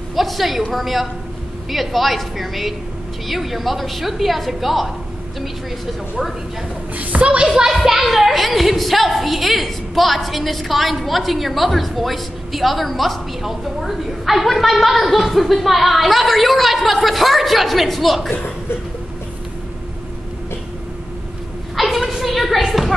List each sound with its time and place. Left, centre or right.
0.1 s a woman's voice: centre
7.0 s a woman's voice: right
7.4 s a woman's voice: centre
21.7 s a sound: centre